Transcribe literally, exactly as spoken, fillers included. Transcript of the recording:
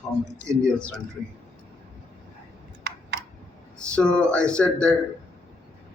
From in your country. So I said that.